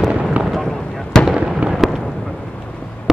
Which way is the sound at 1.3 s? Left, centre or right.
Centre.